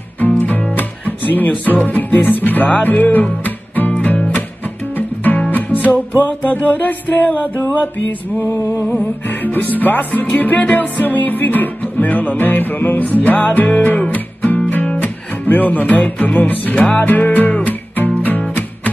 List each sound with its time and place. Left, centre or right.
0.2 s music: left
9.3 s music: left